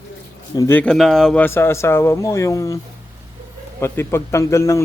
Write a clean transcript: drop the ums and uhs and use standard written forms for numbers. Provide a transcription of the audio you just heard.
Hindi ka naawa sa asawa mo, yung pati pagtanggal ng